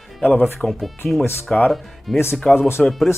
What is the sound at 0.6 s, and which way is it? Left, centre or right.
Speech, centre.